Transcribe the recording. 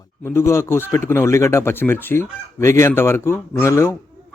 ముందుగా కోసి పెట్టుకున్న ఉల్లిగడ్డ, పచ్చిమిర్చి వేగేంత వరకు నూనెలో.